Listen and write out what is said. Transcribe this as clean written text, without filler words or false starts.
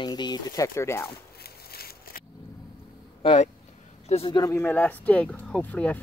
The detector down. Alright, this is going to be my last dig. Hopefully I